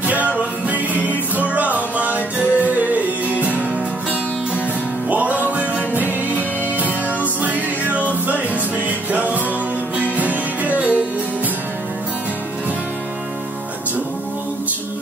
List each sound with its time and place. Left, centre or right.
0.0 s music: right
5.1 s music: right